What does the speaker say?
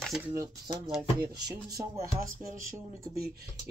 Picking up something like that, a shooting somewhere, a hospital shooting. It could be.